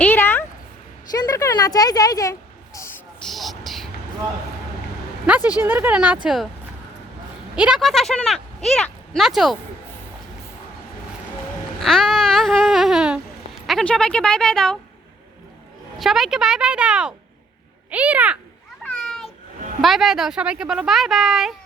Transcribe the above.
ইরা সুন্দর করে নাচো, এই যে এই যে নাচো, সুন্দর করে নাচো। ইরা কথা শোনে না, ইরা নাচো। এখন সবাইকে বাই বাই দাও, সবাইকে বাই বাই দাও। ইরা বাই বাই দাও, সবাইকে বলো বাই বাই।